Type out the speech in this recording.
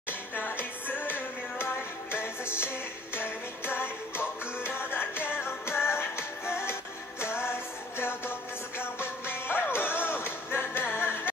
期待する未来目指してみたい僕らだけの Paradise 手を取って So come with me.